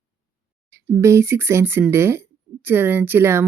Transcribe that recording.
Basic സയൻസിന്റെ ചില.